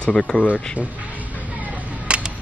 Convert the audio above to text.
To the collection.